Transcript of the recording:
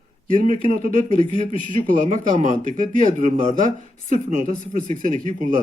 22.4 bölü 273'ü kullanmak daha mantıklı. Diğer durumlarda 0.082'yi kullan.